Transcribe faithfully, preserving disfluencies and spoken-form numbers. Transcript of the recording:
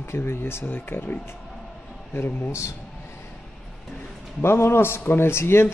Qué belleza de carrito. Hermoso. Vámonos con el siguiente.